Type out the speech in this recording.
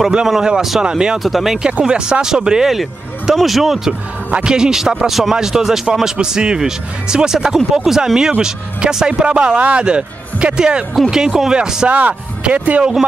Problema no relacionamento também, quer conversar sobre ele? Tamo junto. Aqui a gente está para somar de todas as formas possíveis. Se você tá com poucos amigos, quer sair pra balada, quer ter com quem conversar, quer ter alguma